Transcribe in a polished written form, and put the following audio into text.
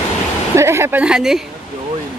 What happened, honey? The oil.